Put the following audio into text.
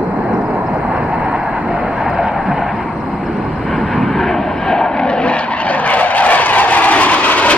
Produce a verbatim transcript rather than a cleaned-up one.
(no speech)